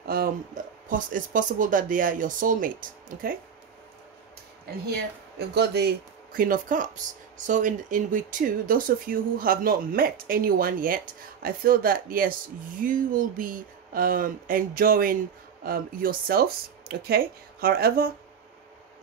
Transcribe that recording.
It's possible that they are your soulmate, okay? And here we've got the Queen of Cups. So in week two, those of you who have not met anyone yet, I feel that yes, you will be enjoying yourselves, okay? However,